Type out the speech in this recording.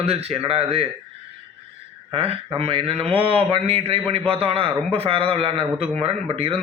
வந்துருச்சு, என்னடா இது, நம்ம என்னென்னமோ பண்ணி ட்ரை பண்ணி பார்த்தோம். ஆனால் ரொம்ப ஃபேராக தான் விளையாடினார் முத்துக்குமரன். பட்.